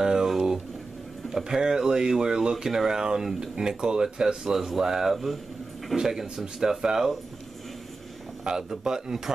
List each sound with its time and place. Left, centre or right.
0.0 s a sound: centre
1.3 s speech: centre
8.5 s speech: centre